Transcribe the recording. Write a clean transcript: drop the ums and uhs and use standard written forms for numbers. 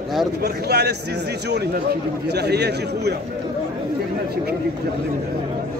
تبارك الله على السي الزيتوني، تحياتي خويا.